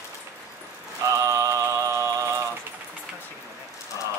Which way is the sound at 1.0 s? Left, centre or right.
Right.